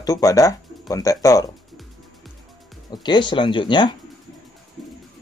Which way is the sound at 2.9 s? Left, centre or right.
Centre.